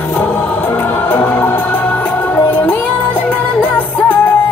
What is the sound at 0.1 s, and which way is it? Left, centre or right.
Music, left.